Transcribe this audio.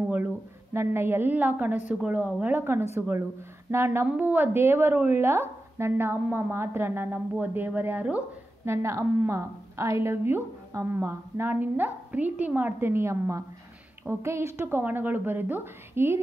ನನ್ನ ಎಲ್ಲ ಕನಸುಗಳು ಅವಳ ಕನಸುಗಳು. ನಾ ನಂಬುವ ದೇವರುಳ್ಳ ನನ್ನ ಅಮ್ಮ ಮಾತ್ರ. ನಾ ನಂಬುವ ದೇವರ್ಯಾರು? ನನ್ನ ಅಮ್ಮ. I love you ಅಮ್ಮ, ನಾನು ನಿನ್ನ ಪ್ರೀತಿ ಮಾಡ್ತೇನೆ ಅಮ್ಮ. ಓಕೆ, ಇಷ್ಟು ಕವನಗಳು ಬರೆದು ಈ.